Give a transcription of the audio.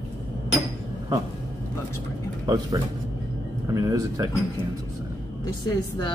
Huh. Bug spray. Bug spray. I mean, it is a technically cancel scent. This is the